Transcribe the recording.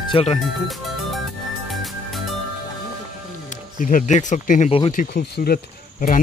चल रहे हैं। इधर देख सकते हैं बहुत ही खूबसूरत रानी।